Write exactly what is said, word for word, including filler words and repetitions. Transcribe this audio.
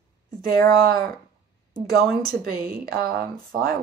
There are going to be um, fireworks.